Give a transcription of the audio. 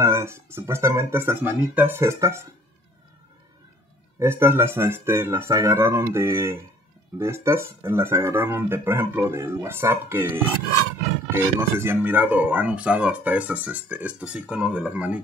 Supuestamente estas manitas, estas las agarraron de estas, las agarraron de, por ejemplo, del WhatsApp, que no sé si han mirado o han usado hasta estos iconos de las manitas.